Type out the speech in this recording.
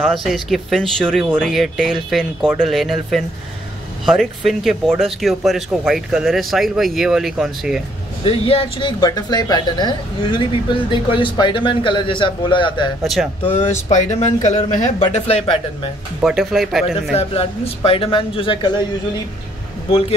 यहाँ से इसकी फिन शुरू हो रही है, tail fin, caudal, anal fin, हर एक फिन के बॉर्डर्स के ऊपर इसको व्हाइट कलर है। साहिल भाई ये वाली कौन सी है? ये एक्चुअली एक बटरफ्लाई पैटर्न है। Usually people they call Spiderman colour जैसा बोला जाता है। अच्छा, तो स्पाइडरमैन कलर में है, बटरफ्लाई पैटर्न में। बटरफ्लाई पैटर्न में, बटरफ्लाई पैटर्न स्पाइडरमैन जैसा कलर यूजुअली बोल के।